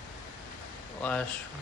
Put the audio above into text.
Last